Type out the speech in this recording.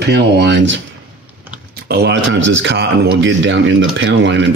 Panel lines, a lot of times this cotton will get down in the panel line and